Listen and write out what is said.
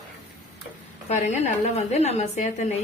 பாருங்க, நல்லா வந்து நம்ம சேர்த்த நெய்.